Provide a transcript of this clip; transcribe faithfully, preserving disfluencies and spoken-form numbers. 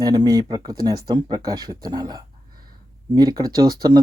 నేను మీ ప్రకృతి నేస్తం ప్రకాష్ విత్తనాల. మీరు ఇక్కడ చూస్తున్న.